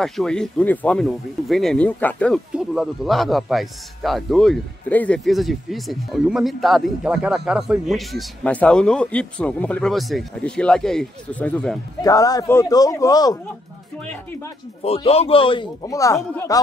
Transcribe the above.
Achou aí do uniforme novo, hein? O veneninho catando tudo lá do outro lado, rapaz. Tá doido? Três defesas difíceis e uma mitada, hein? Aquela cara a cara foi muito difícil. Mas saiu no Y, como eu falei pra vocês. Aí deixa aquele like aí, instruções do Venom. Caralho, faltou um gol. Só erra quem bate, irmão. Faltou um gol, hein? Vamos lá.